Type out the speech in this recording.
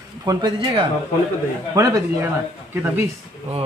Phone पे दीजिएगा? हाँ, फोन पे दीजिए। फोन पे दीजिएगा ना? कितना, 20?